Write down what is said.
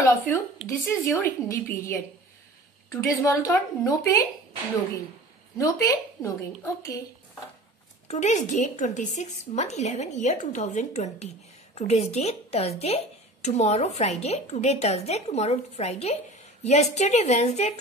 All of you, this is your Hindi period. Today's moral thought, no pain, no gain. No pain, no gain. Okay. Today's date 26, month 11, year 2020. Today's date Thursday, tomorrow Friday, today Thursday, tomorrow Friday, yesterday Wednesday.